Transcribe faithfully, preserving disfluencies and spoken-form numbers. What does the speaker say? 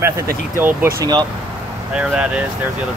Method to heat the old bushing up. There that is. There's the other.